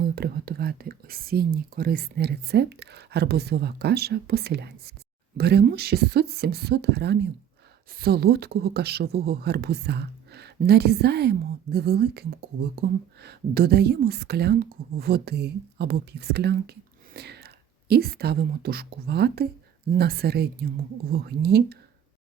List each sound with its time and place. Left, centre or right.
0.0 s speech: right